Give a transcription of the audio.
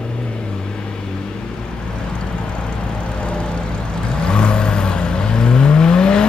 (no speech)